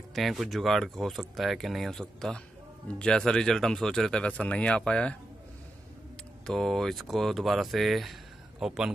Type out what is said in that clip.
देखते हैं कुछ जुगाड़ हो सकता है कि नहीं हो सकता। जैसा रिजल्ट हम सोच रहे थे वैसा नहीं आ पाया है, तो इसको दोबारा से ओपन।